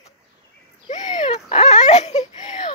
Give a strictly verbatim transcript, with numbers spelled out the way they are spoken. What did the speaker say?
Ay!